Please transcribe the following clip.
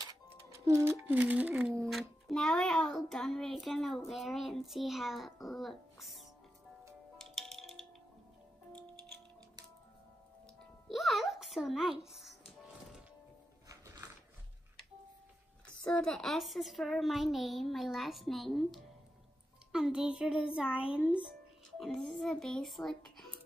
Now we're all done. We're gonna wear it and see how it looks. Yeah, it looks so nice. So the S is for my name, my last name. And these are designs. And this is a base look.